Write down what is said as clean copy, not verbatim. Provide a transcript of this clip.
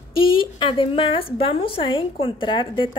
Y además vamos a encontrar de